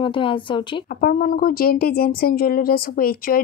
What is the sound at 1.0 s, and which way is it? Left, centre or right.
Speech, left.